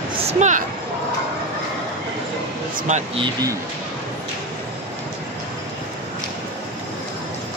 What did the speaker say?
Smart. Smart EV.